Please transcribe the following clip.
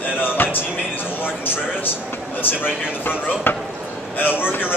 And my teammate is Omar Contreras. That's him right here in the front row. And we're here.